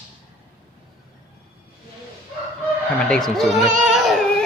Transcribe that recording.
ให้มันเด้งสูงๆเลย